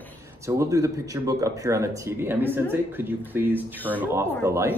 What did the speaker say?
So we'll do the picture book up here on the TV. Emi Sensei, could you please turn off the light?